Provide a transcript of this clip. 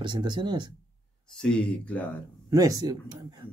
Presentaciones? Sí, claro. No es.